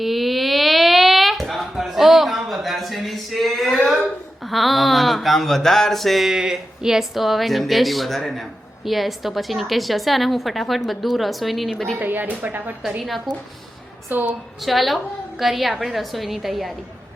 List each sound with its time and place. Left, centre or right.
0.0 s a sound: centre
4.4 s speech: centre
11.9 s speech: right
13.0 s speech: centre
14.1 s speech: right
14.6 s speech: centre